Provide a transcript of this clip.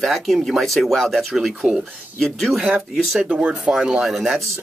Vacuum, you might say, wow, that's really cool. You do have to, you said the word fine line, and that's